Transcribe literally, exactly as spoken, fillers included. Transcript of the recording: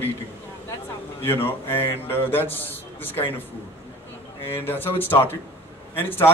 Eating, Yeah, that's something. you know, and uh, that's this kind of food. And that's how it started. And it started.